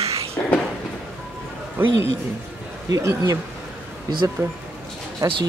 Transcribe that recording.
What are you eating? You eating your zipper? That's what